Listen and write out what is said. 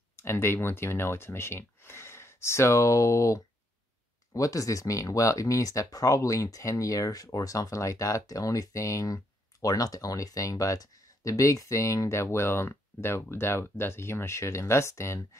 And they won't even know it's a machine. So what does this mean? Well, it means that probably in 10 years or something like that, the only thing, or not the only thing, but the big thing that a human should invest in